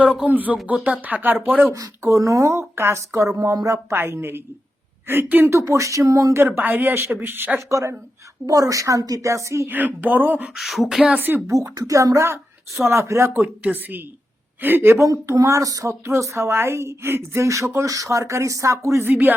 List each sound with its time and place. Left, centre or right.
0.3 s speech: right
1.7 s speech: right
2.6 s speech: right
3.9 s speech: right
5.5 s speech: right
6.6 s speech: right
7.7 s speech: right
9.6 s speech: right
10.5 s a sound: centre
11.1 s speech: right
11.4 s speech: right
13.4 s speech: right
14.9 s speech: right
19.0 s speech: right